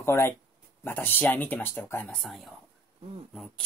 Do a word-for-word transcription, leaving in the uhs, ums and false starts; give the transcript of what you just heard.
これ、私試合見てましたよ、おかやま山陽。うん。もう。